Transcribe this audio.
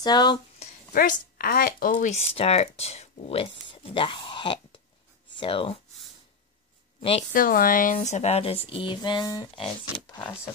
So, first I always start with the head. So, make the lines about as even as you possibly.